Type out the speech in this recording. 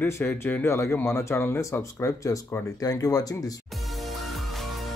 Share చేయండి. అలాగే మన ఛానల్ని సబ్స్క్రైబ్ చేసుకోండి. Thank you watching this.